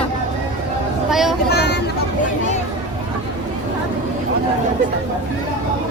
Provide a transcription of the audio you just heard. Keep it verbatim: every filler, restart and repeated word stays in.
Tayo.